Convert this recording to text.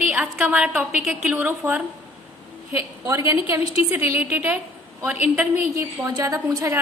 आज का हमारा टॉपिक है chloroform, organic chemistry से रिलेटेड है और इंटर में ये बहुत ज़्यादा पूछा जाता।